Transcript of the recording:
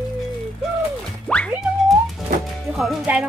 อุ๊ยน้องเดี๋ยวขอดูใจน้อง